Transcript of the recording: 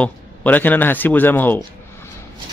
ولكن أنا هسيبه زي ما هو.